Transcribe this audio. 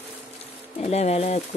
எல்லாம் விலை.